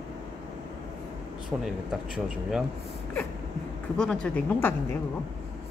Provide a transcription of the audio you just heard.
손에 이렇게 딱 쥐어주면 그거는 저 냉동닭인데요, 그거?